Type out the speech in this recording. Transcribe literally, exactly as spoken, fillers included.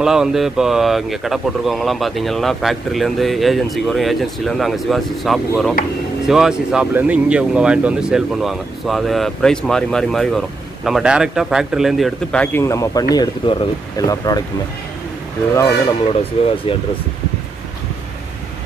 வந்து இப்போ இங்கே கடை போட்டிருக்கவங்கலாம் பார்த்தீங்கன்னா ஃபேக்ட்ரிலேருந்து ஏஜென்சிக்கு வரும், ஏஜென்சிலேருந்து அங்கே சிவகாசி ஷாப்புக்கு வரும், சிவகாசி ஷாப்லேருந்து இங்கே இவங்க வாங்கிட்டு வந்து சேல் பண்ணுவாங்க. ஸோ அது ப்ரைஸ் மாறி மாறி மாறி வரும். நம்ம டேரெக்டாக ஃபேக்ட்ரிலேருந்து எடுத்து பேக்கிங் நம்ம பண்ணி எடுத்துகிட்டு வர்றது எல்லா ப்ராடக்ட்டுமே. இதுதான் வந்து நம்மளோட சிவகாசி அட்ரஸ்.